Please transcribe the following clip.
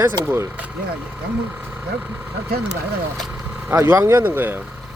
생물. 얘가 약물 약태하는 거 아니에요? 아, 유황 여는 거예요.